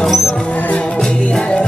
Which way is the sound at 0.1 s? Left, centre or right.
Centre.